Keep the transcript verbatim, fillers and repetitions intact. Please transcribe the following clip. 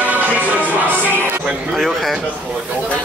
Are you okay?